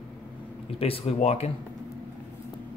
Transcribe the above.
He's basically walking.